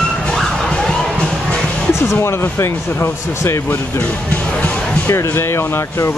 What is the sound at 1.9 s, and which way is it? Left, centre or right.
Speech, left.